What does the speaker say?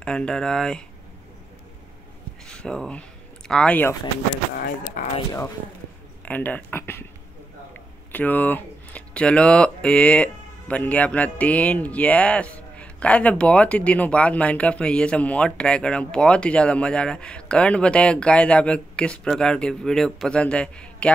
Ender eye, so eye of ender guys, eye of ender. तो चलो ये बन गया अपना 3। यस गाइस, मैं बहुत ही दिनों बाद माइनक्राफ्ट में ये सब मॉड ट्राई कर रहा हूँ, बहुत ही ज़्यादा मज़ा आ रहा है। कमेंट बताइए गाइस आप किस प्रकार की वीडियो पसंद है, क्या।